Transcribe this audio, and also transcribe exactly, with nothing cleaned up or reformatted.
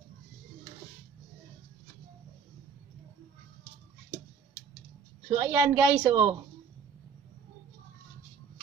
So, ayan guys, oh.